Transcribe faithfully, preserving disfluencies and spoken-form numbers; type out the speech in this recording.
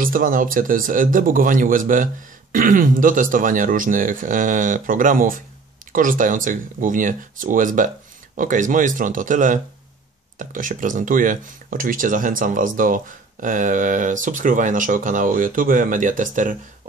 Wykorzystywana opcja to jest debugowanie U S B do testowania różnych e, programów korzystających głównie z U S B. Ok, z mojej strony to tyle. Tak to się prezentuje. Oczywiście zachęcam Was do e, subskrybowania naszego kanału YouTube MediaTester.